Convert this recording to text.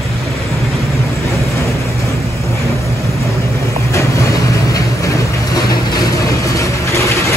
(no speech)